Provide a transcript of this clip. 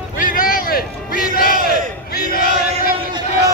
We rally! We rally! We rally round the